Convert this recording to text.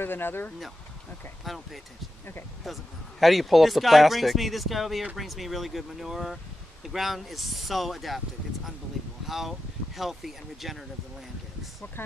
Than other? No. Okay. I don't pay attention. Okay. It doesn't matter. How do you pull up the plastic? This guy over here brings me really good manure. The ground is so adapted. It's unbelievable how healthy and regenerative the land is. What kind